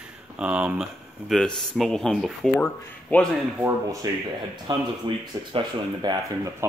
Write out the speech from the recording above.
This mobile home before wasn't in horrible shape. It had tons of leaks, especially in the bathroom. The